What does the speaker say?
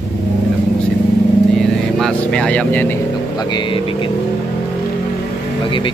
Kita bungkusin. Ini mas mie ayamnya nih, lagi bikin.